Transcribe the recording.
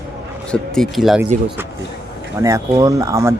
সত্যি কি লাগছে গো সত্যি। মানে এখন আমার।